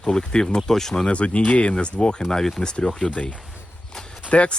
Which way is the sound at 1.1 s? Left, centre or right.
Left.